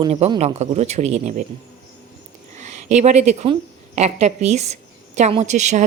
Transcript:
এবং লঙ্কা গুঁড়ো ছড়িয়ে নেবেন। এবারে দেখুন একটা পিস চামচের সাহায্যে।